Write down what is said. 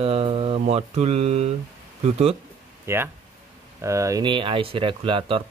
Modul Bluetooth ya. Ini IC regulator.